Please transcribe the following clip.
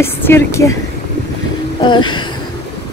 Стирки.